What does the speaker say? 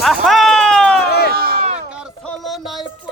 কার ছলনায়।